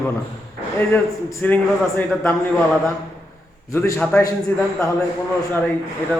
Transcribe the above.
না। এই যে সিলিং রোজ আছে, এটার দাম নিব আলাদা। যদি 27 ইঞ্চি দেন তাহলে 1500, আর এটা।